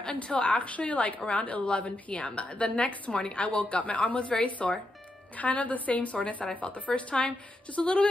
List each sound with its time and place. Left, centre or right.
0.1 s a woman's voice: left